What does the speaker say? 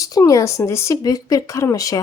İş dünyasında ise büyük bir karmaşaya.